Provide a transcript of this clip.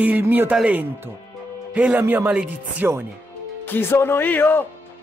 Il mio talento e la mia maledizione. Chi sono io?